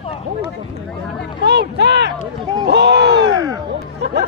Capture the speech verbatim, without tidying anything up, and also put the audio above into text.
Boom, time! Boom!